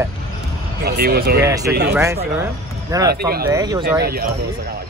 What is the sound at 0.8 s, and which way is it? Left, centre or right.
Speech, right.